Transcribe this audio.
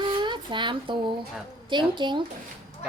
สามตัว ครับ เจ๋งเจ๋ง